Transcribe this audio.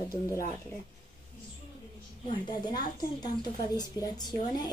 Dondolarle. Guardate in alto, intanto fate ispirazione.